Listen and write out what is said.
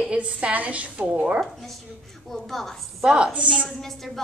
Is Spanish for? Mr. Well, boss. Boss. So his name was Mr.